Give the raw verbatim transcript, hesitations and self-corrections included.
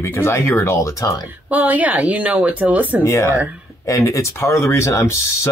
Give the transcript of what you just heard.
Because I hear it all the time. Well, yeah, you know what to listen Yeah. for. And it's part of the reason I'm such